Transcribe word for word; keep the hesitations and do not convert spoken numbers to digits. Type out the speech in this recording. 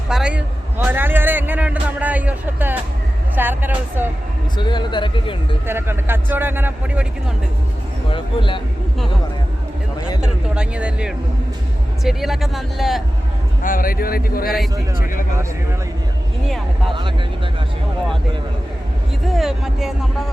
പറയൂ മുതലാളി വരെ, എങ്ങനെയുണ്ട് നമ്മുടെ ഈ വർഷത്തെ ശാർക്കര ഉത്സവം? ഉത്സവത്തിന് നല്ല തിരക്കൊക്കെ ഉണ്ട്. തിരക്കുണ്ട്. കച്ചവടം എങ്ങനെ പൊടി പൊടിക്കുന്നുണ്ട്? കുഴപ്പമില്ല. അത്ര തുടങ്ങിയതല്ലേ ഉള്ളൂ. ചെടികളൊക്കെ നല്ല ആ, വെറൈറ്റി വെറൈറ്റി കുറേ വെറൈറ്റി. ചെടികളൊക്കെ. ഇനിയാണ് കാർഷിക. ഓ, അതെ. ഇത് മറ്റേ നമ്മുടെ.